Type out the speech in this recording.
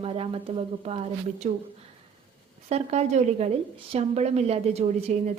മരാമത്ത് വകുപ്പ് ആരംഭിച്ചു. സർക്കാർ ജോലികളിൽ ശമ്പളമില്ലാതെ ജോലി ചെയ്യുന്നതിന്.